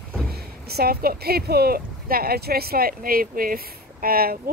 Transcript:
So I've got people that are dressed like me with